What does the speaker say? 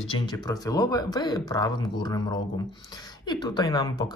Zdjęcie profilowe w prawym górnym rogu. I tutaj nam pokaże.